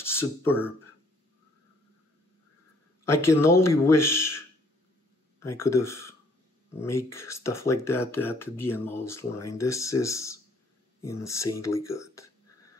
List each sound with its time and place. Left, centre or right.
0.0 s speech: centre
3.2 s speech: centre
5.4 s speech: centre
7.2 s speech: centre